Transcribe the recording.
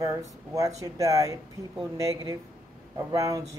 Watch your diet, people negative around you.